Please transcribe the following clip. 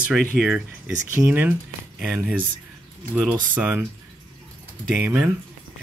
This right here is Keenan and his little son, Damon.